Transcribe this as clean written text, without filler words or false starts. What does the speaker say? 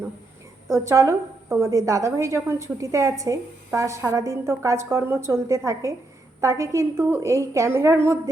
তো চলো, তোমাদের দাদাভাই যখন ছুটিতে আছে, তার সারাদিন তো কাজকর্ম চলতে থাকে, তাকে কিন্তু এই ক্যামেরার মধ্যে।